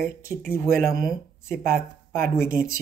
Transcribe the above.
Kit li vrè lanmou, se pa dwe gen.